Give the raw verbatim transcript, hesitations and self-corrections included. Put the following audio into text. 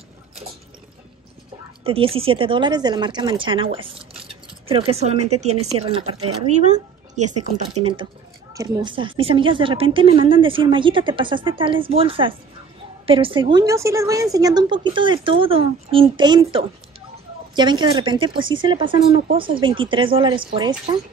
De diecisiete dólares de la marca Montana West. Creo que solamente tiene cierre en la parte de arriba y este compartimento. Qué hermosas. Mis amigas de repente me mandan decir, Mayita, te pasaste tales bolsas. Pero según yo sí les voy enseñando un poquito de todo. Intento. Ya ven que de repente pues sí se le pasan uno cosas. veintitrés dólares por esta.